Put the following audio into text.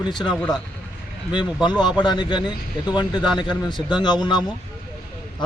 ఇచ్చినా కూడా మేము బండ్లు ఆపడానికి కానీ ఎటువంటి దానికని మేము సిద్ధంగా ఉన్నాము.